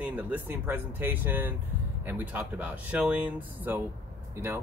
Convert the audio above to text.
The listing presentation, and we talked about showings. So, you know,